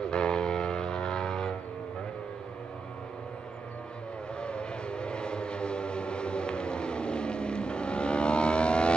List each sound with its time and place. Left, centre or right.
0.0 s vehicle: centre
4.4 s vehicle: centre